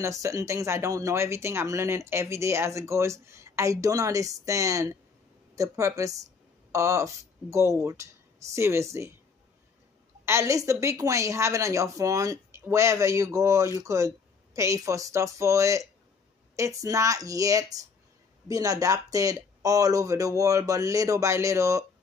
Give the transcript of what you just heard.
Certain things I don't know everything. I'm learning every day as it goes. I don't understand the purpose of gold. Seriously. At least the Bitcoin, you have it on your phone. Wherever you go, you could pay for stuff for it. It's not yet been adopted all over the world, but little by little,